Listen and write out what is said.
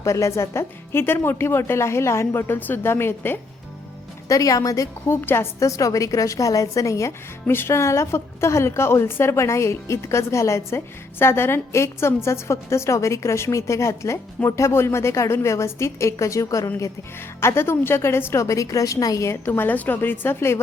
वापरल्या जातात. ही तर मोठी बॉटल आहे, लहान बॉटलसुद्धा मिळते. तर यामध्ये खूप जास्त स्ट्रॉबेरी क्रश घालायचं नाही आहे. मिश्रणाला फक्त हलका ओलसरपणा येईल इतकंच घालायचं आहे. साधारण एक चमचाच फक्त स्ट्रॉबेरी क्रश मी इथे घातलं आहे. मोठ्या बोलमध्ये काढून व्यवस्थित एकजीव करून घेते. आता तुमच्याकडे स्ट्रॉबेरी क्रश नाही आहे, तुम्हाला स्ट्रॉबेरीचा फ्लेवर.